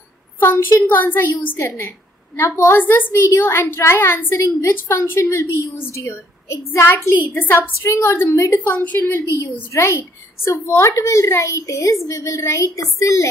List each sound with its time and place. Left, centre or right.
0.4 s a woman's voice: left
8.5 s a woman's voice: left
9.7 s a woman's voice: left